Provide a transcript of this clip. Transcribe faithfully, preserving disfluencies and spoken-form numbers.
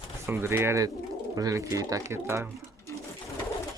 Są dryery, murzynki i takie tam.